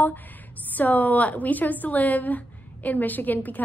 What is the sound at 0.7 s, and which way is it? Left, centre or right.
A woman's voice, left.